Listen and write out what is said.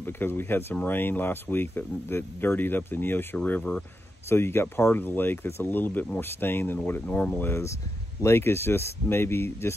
Because we had some rain last week that dirtied up the Neosho River. So you got part of the lake that's a little bit more stained than what it normally is. Lake is just maybe just